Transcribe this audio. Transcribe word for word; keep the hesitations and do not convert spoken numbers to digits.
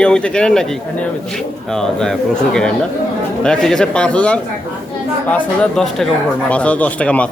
নিয়মিত কেনেন নাকি? নিয়মিত। হ্যাঁ, যাই হোক, রসুন কেনেন না? তাহলে ঠিক আছে, পাঁচ হাজার পাঁচ হাজার দশ টাকা উপর। পাঁচ হাজার দশ টাকা।